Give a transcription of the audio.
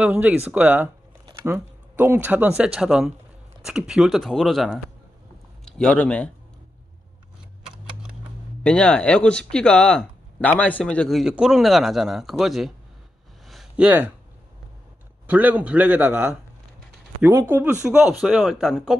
해본 적 있을 거야. 응? 똥 차던 새 차던. 특히 비 올 때 더 그러잖아. 여름에. 왜냐, 에어컨 습기가 남아있으면 이제 그 이제 꾸렁내가 나잖아. 그거지. 예. 블랙은 블랙에다가 요걸 꼽을 수가 없어요. 일단.